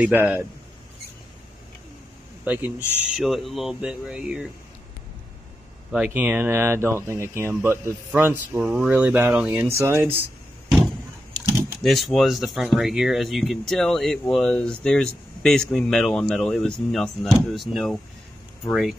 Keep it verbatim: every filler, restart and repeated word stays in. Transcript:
Bad. If I can show it a little bit right here. If I can, I don't think I can, but the fronts were really bad on the insides. This was the front right here. As you can tell, it was, there's basically metal on metal. It was nothing that, there was no break.